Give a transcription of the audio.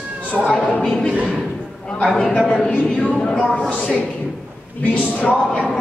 so I will be with you. I will never leave you nor forsake you. Be strong and